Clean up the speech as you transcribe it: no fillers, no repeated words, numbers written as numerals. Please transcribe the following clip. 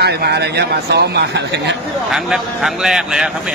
มาอะไรเงี้ยมาซ้อมมาอะไรเงี้ย ครั้งแรกเลยครับ.